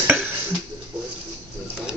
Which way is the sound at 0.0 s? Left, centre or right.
Centre.